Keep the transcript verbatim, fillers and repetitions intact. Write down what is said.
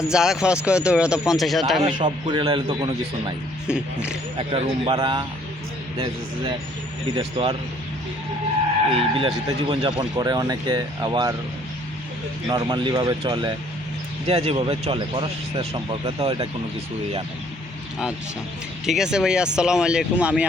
যারা খরচ করে তো ওরা তো পঞ্চাশ হাজার টাকা। তারা সব করে লাইলে তো কোনো কিছু নাই। একটা রুম ভাড়া দেখা যাচ্ছে যে বিদেশ তো আর এই বিলাসিতা জীবনযাপন করে অনেকে, আবার নর্মালিভাবে চলে, যে যেভাবে চলে, খরচের সম্পর্কে তো এটা কোনো কিছু ইয়া নাই। আচ্ছা, ঠিক আছে ভাইয়া, আসসালামু আলাইকুম। আমি।